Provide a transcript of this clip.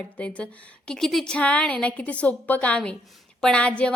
वाटायचं की किती छान आहे ना, किती सोपं काम आहे. पण आज जेव्हा